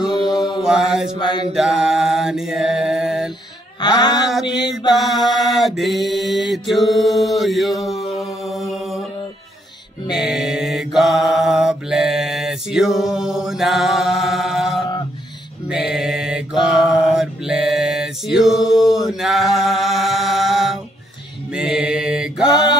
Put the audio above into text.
Wiseman Daniel. Happy birthday to you. May God bless you now. May God bless you now. May God.